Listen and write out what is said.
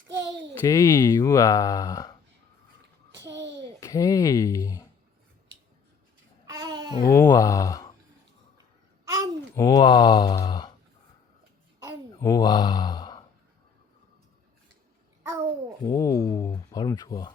J. J, 우와. K. K. L. 우와. N. 우와. N. 우와. O. 오, 발음 좋아.